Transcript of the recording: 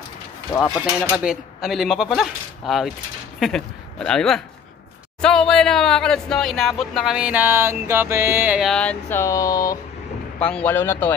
So apat na yung nakabit. Ah, may lima pa pala. Ah, wait. Marami pa. So, wala na mga kalods, no? Inabot na kami ng gabi. Ayan, so pang walo na to.